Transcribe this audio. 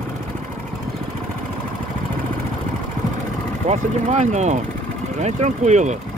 Força demais não. Vem tranquilo.